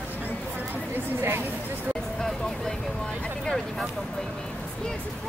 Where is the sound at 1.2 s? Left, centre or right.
Right.